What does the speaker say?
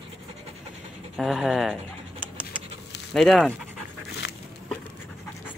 Ay. Lay down.